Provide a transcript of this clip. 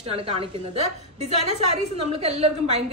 ആണ് കാണിക്കുന്നത്. ഡിസൈനർ സാരീസ് നമ്മൾക്ക് എല്ലാവർക്കും ഭയങ്കര